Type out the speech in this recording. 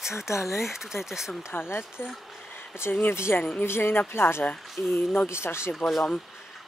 Co dalej? Tutaj też są toalety. Znaczy nie wzięli na plażę i nogi strasznie bolą.